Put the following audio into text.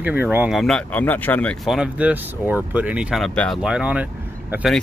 Don't get me wrong, I'm not trying to make fun of this or put any kind of bad light on it. If